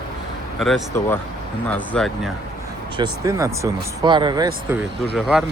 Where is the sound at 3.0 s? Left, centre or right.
Centre.